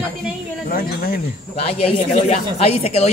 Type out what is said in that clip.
Ahí se quedó ya. Ahí se quedó.